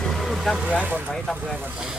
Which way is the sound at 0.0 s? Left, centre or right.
Centre.